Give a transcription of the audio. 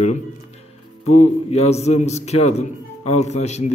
Bu yazdığımız kağıdın altına şimdi